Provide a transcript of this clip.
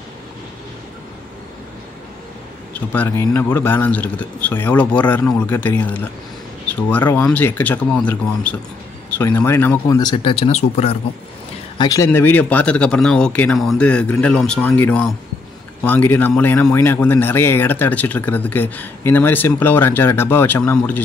So பாருங்கள், இன்னும் கூட பேலன்ஸ் இருக்குது. ஸோ எவ்வளோ போடுறாருன்னு உங்களுக்கே தெரியும் அதில். ஸோ வர்ற வார்ம்ஸ் எக்கச்சக்கமாக வந்திருக்கு வார்ம்ஸு. ஸோ இந்த மாதிரி நமக்கும் வந்து செட் ஆச்சுன்னா சூப்பராக இருக்கும். ஆக்சுவலாக இந்த வீடியோ பார்த்ததுக்கப்புறம் தான் ஓகே நம்ம வந்து கிரிண்டல் வார்ம்ஸ் வாங்கிடுவோம், வாங்கிட்டு நம்மளும், ஏன்னா மொயினாக்கு வந்து நிறைய இடத்த அடிச்சிட்டு இருக்கிறதுக்கு இந்த மாதிரி சிம்பிளாக ஒரு 5-6 டப்பா வச்சோம்னா முடிஞ்சிச்சு.